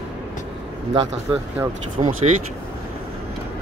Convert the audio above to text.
Da, tată, ia uite ce frumos e aici.